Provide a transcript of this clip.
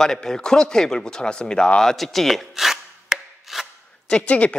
안에 벨크로 테이프를 붙여놨습니다. 찍찍이. 찍찍이.